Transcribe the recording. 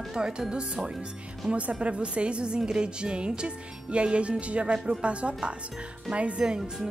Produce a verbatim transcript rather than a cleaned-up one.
Torta dos sonhos. Vou mostrar pra vocês os ingredientes e aí a gente já vai pro passo a passo. Mas antes, não